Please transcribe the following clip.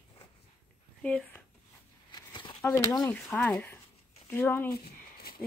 Fifth. Oh, there's only five. There's only.